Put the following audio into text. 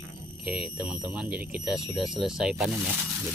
Oke teman-teman, jadi kita sudah selesai panen ya.